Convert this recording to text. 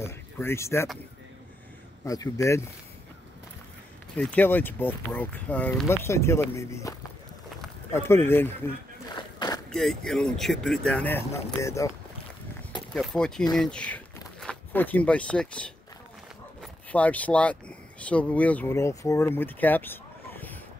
Gray step, not too bad. Okay, taillights are both broke. Left side taillight maybe. I put it in. Okay, got a little chip in it down there. Nothing bad though. Got 14 inch, 14 by 6, 5 slot silver wheels with all four of them with the caps.